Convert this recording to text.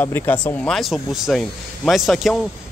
Fabricação mais robustos ainda. Mas isso aqui é um